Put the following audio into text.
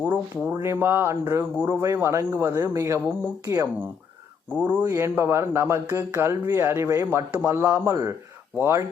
குரு பூர்ணிமா அன்று குருவை வணங்குவது மிகவும் முக்கியம். குரு என்பவர் நமக்கு கல்வி அறிவை மட்டுமல்லாமல்.